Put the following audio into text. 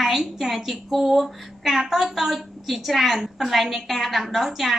ងចាជាគួរការតូចតូចជាច្រើនកន្លែងនៃការដាំដុះចា។